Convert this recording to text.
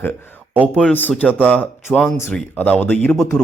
ஒப்பல் சுச்சதா சுவாங்ஸ்ரீ, அதாவது 21